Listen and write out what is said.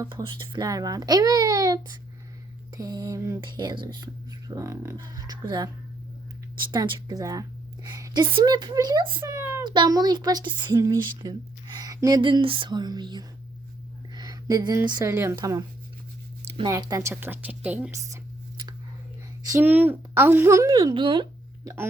Pozitifler var. Evet. T, P yazıyorsunuz. Çok güzel. Cidden çok güzel. Resim yapabiliyorsunuz. Ben bunu ilk başta silmiştim. Nedenini sormayın. Nedenini söylüyorum, tamam. Meraktan çatlatacak değilim size. Şimdi anlamıyordum.